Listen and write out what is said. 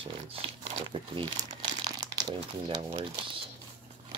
So it's perfectly pointing downwards.